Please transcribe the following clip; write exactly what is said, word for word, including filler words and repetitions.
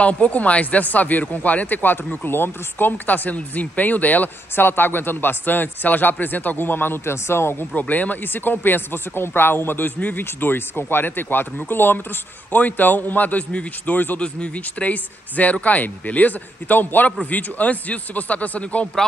Um pouco mais dessa Saveiro com quarenta e quatro mil quilômetros, como que tá sendo o desempenho dela, se ela tá aguentando bastante, se ela já apresenta alguma manutenção, algum problema e se compensa você comprar uma dois mil e vinte e dois com quarenta e quatro mil quilômetros ou então uma dois mil e vinte e dois ou dois mil e vinte e três zero quilômetro, beleza? Então bora pro vídeo. Antes disso, se você tá pensando em comprar